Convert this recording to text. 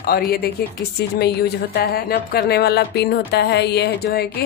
और ये देखिए किस चीज में यूज होता है, पिन अप करने वाला पिन होता है ये है जो है कि।